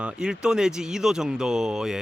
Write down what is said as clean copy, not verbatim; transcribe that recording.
1도 내지 2도 정도의